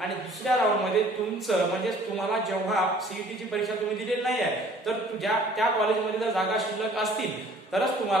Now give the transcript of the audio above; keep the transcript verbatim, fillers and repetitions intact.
आणि दुसऱ्या राऊंडमध्ये तुमचं म्हणजे तुम्हाला जेव्हा सीईटीची परीक्षा तुम्ही दिलेली नाही आहे, तर तुझ्या त्या कॉलेजमध्ये जर जागा शिल्लक असतील तरच तुम्हाला.